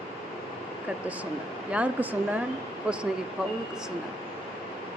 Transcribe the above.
கர்த்தர் சொன்னார். யாருக்கு சொன்னார்? அப்போஸ்தலனாகிய பவுலுக்கு சொன்னார்.